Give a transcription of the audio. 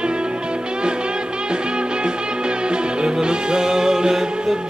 When I look out at the